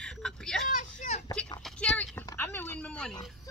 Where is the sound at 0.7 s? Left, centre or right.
Left.